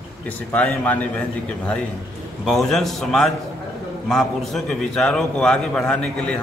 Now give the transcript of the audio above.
के सिपाही, माननीय बहन जी के भाई हैं। बहुजन समाज महापुरुषों के विचारों को आगे बढ़ाने के लिए।